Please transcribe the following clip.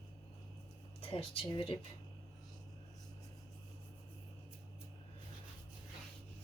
Ters çevirip.